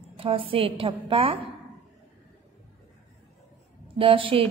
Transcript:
થશે ઠપ્પા, દશે.